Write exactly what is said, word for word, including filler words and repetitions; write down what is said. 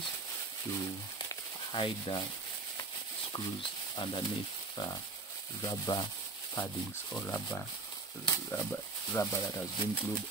To hide the screws underneath uh, rubber paddings or rubber, rubber, rubber that has been glued.